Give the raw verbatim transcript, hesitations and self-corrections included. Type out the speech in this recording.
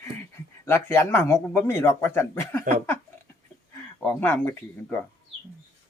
หลักแสนมาหกมันบ่มีดอกว่าซั่น ครับ ออกมามันก็ถือกันตัว